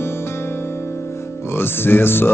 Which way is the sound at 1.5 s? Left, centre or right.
Left.